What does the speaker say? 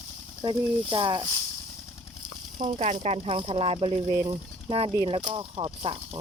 เพื่อที่จะ ป้องกันการพังทลายบริเวณหน้าดินแล้วก็ขอบสระของ